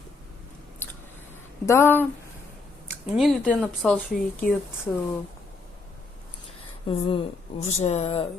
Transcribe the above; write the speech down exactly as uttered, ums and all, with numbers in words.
Да. Мені людина написала, що її кіт е, в- вже.